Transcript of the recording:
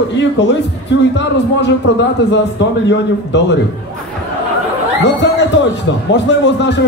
І колись цю гітару зможе продати за 100 мільйонів доларів. Ну це не точно. Можливо, з нашими.